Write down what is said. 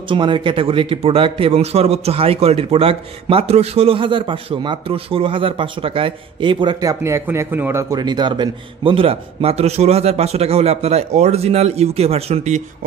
মানের ক্যাটাগরির একটি প্রোডাক্ট এবং সর্বোচ্চ হাই কোয়ালিটির প্রোডাক্ট, মাত্র 16,500, মাত্র 16,500 টাকায় এই প্রোডাক্টটি আপনি এখনই অর্ডার করে নিতে পারবেন। বন্ধুরা, মাত্র 16,500 টাকা হলে আপনারা অরিজিনাল ইউকে ভার্সনটি।